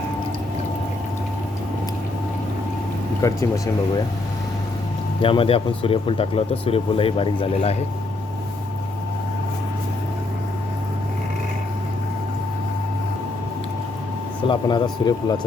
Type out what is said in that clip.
इकडची मशीन बघूया. यामध्ये आपण सूर्यफूल टाकलं होतं, सूर्यफूलही बारीक झालेलं आहे. चला आपण आता सूर्यफुलाचं.